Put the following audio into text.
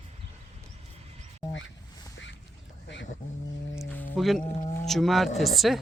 Bugün cumartesi.